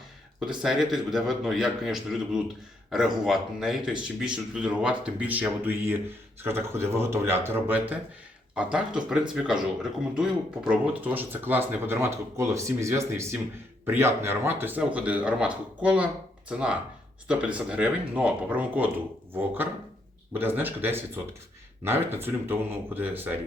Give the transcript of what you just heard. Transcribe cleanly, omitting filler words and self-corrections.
Буде серія, тобто буде видно, як, звісно, люди будуть реагувати на неї. Тобто, чим більше будуть люди реагувати, тим більше я буду її, скажімо так, виготовляти, робити. А так, то, в принципі, кажу, рекомендую попробувати, тому що це класний аромат Кока-Кола, всім ізвісний, всім приятний аромат. Тобто це виходить аромат Кока-Кола, ціна 150 гривень, но по промокоду ВОКАР буде знижка 10%. Навіть на цю лімітовану буде серію.